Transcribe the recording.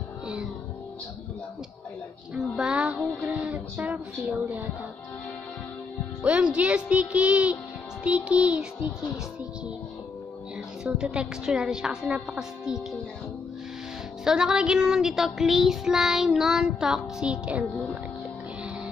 Ayan. Sabi ko lang, I like you. Ang baho, grabe. Parang feel yata. OMG, sticky! Sticky, sticky, sticky. Ayan. So, texture natin siya kasi napaka-sticky na raw. So, nakalagay naman dito, clay slime, non-toxic, and blue magic. Ayan.